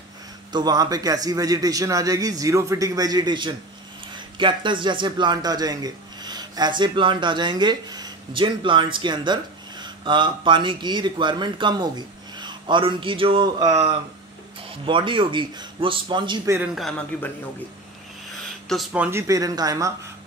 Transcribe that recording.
तो वहां पे कैसी वेजिटेशन आ जाएगी? Xerophytic vegetation, cactus जैसे प्लांट आ जाएंगे। ऐसे प्लांट आ जाएंगे जिन प्लांट्स के अंदर पानी की रिक्वायरमेंट कम होगी और उनकी जो बॉडी होगी वो स्पॉन्जी पेरेन्काइमा की बनी होगी। तो स्पॉन्जी पेरेन्काइमा।